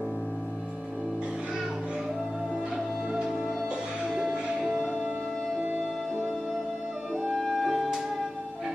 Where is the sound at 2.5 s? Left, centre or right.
Centre.